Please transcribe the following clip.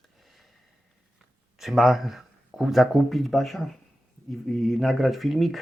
Czy ma zakupić Basia i nagrać filmik?